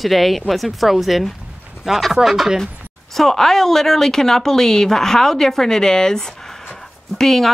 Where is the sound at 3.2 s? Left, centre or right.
Centre.